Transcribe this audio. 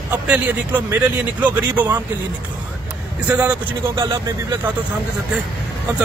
अपने लिए निकलो, मेरे लिए निकलो, गरीब अवाम के लिए निकलो। इससे ज़्यादा कुछ नहीं कहूँगा। अल्लाह अपने बीबी के सदक़े हम।